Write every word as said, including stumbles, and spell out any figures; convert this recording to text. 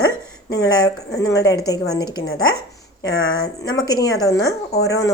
നിങ്ങളെ നിങ്ങളുടെ അടുത്തേക്ക് വന്നിരിക്കുന്നത്. നമുക്കിനി അതൊന്ന് ഓരോന്ന്.